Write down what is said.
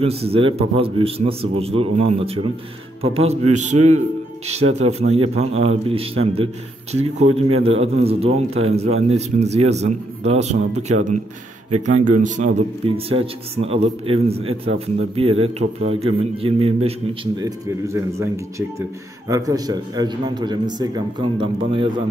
Bugün sizlere papaz büyüsü nasıl bozulur onu anlatıyorum. Papaz büyüsü kişiler tarafından yapılan ağır bir işlemdir. Çizgi koyduğum yerlere adınızı, doğum tarihinizi ve anne isminizi yazın. Daha sonra bu kağıdın ekran görüntüsünü alıp bilgisayar çıktısını alıp evinizin etrafında bir yere toprağa gömün. 20-25 gün içinde etkileri üzerinizden gidecektir. Arkadaşlar, Ercüment Hocam Instagram kanalından bana yazan